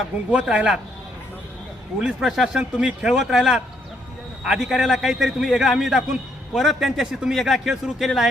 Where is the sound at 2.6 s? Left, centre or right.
Centre.